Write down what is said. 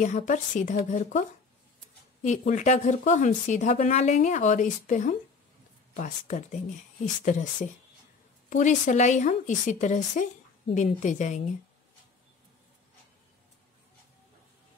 यहाँ पर सीधा घर को, ये उल्टा घर को हम सीधा बना लेंगे और इस पे हम पास कर देंगे। इस तरह से पूरी सिलाई हम इसी तरह से बिनते जाएंगे।